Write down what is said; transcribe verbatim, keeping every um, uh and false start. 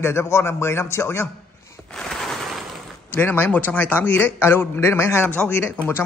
Để cho con là mười lăm triệu nhá. Đấy là máy một trăm hai mươi tám gi ga bai đấy. À đâu, đấy là máy hai mươi sáu gi ga bai đấy, còn một trăm.